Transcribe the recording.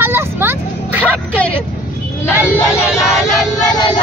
کلس منٛز کھرٛٹھ کٔرِتھ۔